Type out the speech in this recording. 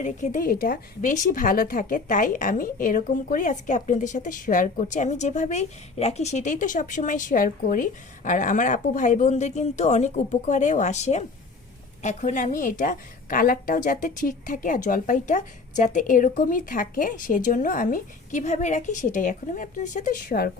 রেখে দিই, এটা বেশি ভালো থাকে। তাই আমি এরকম করে আজকে আপনাদের সাথে শেয়ার করছি। আমি যেভাবেই রাখি সেটাই তো সবসময় শেয়ার করি, আর আমার আপু ভাই বোনদের কিন্তু অনেক উপকারেও আসে। এখন আমি এটা কালারটাও যাতে ঠিক থাকে আর জলপাইটা যাতে এরকমই থাকে সেজন্য আমি কিভাবে রাখি সেটাই এখন আমি আপনাদের সাথে শেয়ার।